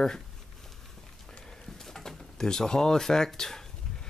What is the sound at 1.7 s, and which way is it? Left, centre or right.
Speech, centre.